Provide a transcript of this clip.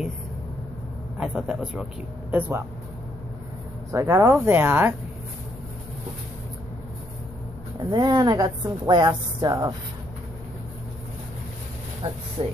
I thought that was real cute as well. So I got all that. And then I got some glass stuff. Let's see.